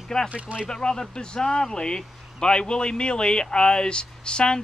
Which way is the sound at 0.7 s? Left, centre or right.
Centre.